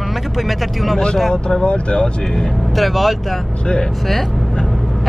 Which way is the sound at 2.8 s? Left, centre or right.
Centre.